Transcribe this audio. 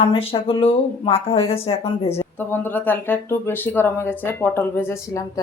আমের শাকগুলো মাখা হয়ে গেছে, এখন ভেজে। তো বন্ধুরা, তেলটা একটু বেশি গরম হয়ে গেছে, পটল ভেজেছিলাম।